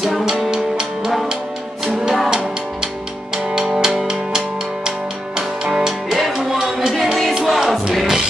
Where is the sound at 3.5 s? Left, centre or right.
Centre.